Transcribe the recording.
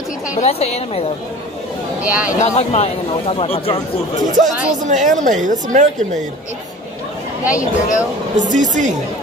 But that's an anime though. Yeah, I know. We're not talking about anime. We're talking about cartoons. Teen Titans wasn't an anime. That's American made. It's, yeah, you weirdo. It's DC.